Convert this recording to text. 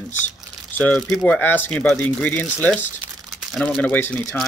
So people were asking about the ingredients list, and I'm not going to waste any time.